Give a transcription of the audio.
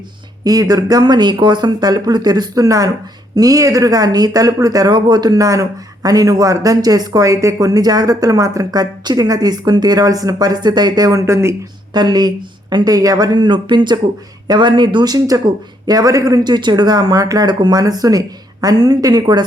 ఈ దుర్గమ్మ నీ కోసం తలుపులు తెరుస్తున్నాను, నీ ఎదురుగా నీ తలుపులు తెరవబోతున్నాను అని నువ్వు అర్థం చేసుకో. అయితే కొన్ని జాగ్రత్తలు మాత్రం ఖచ్చితంగా తీసుకుని తీరవలసిన పరిస్థితి అయితే ఉంటుంది తల్లి. అంటే ఎవరిని నొప్పించకు, ఎవరిని దూషించకు, ఎవరి గురించి చెడుగా మాట్లాడకు, మనస్సుని అన్నింటినీ కూడా.